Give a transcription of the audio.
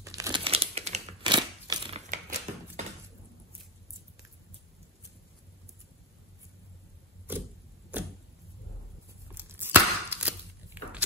(no speech)